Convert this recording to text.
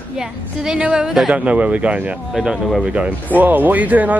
Yeah. Do they know where we're going? They don't know where we're going yet. They don't know where we're going. Whoa, what are you doing?